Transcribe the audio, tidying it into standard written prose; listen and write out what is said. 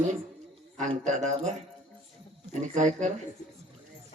अंगठा दाबा आणि काय करा?